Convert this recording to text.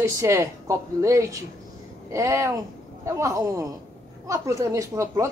Se é copo de leite, é uma planta mesmo, planta.